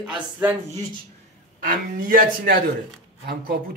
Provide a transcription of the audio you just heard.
اصلا هیچ امنیتی نداره. هم کاپوت.